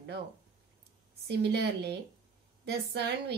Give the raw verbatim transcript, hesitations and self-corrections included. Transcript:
Similarly, the sun.